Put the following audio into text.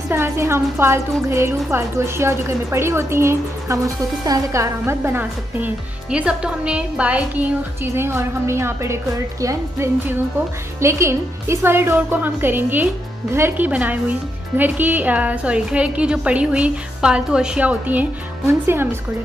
इस तरह से हम फालतू घरेलू फालतू अशिया जो घर में पड़ी होती हैं हम उसको किस तरह से कारामद बना सकते हैं। ये सब तो हमने बाय की चीज़ें और हमने यहाँ पे डेकोरेट किया इन चीज़ों को, लेकिन इस वाले डोर को हम करेंगे घर की बनाई हुई, घर की जो पड़ी हुई फालतू अशिया होती हैं उनसे हम इसको।